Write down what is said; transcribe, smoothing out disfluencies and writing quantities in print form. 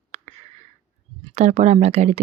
তারপর আমরা গাড়িতে।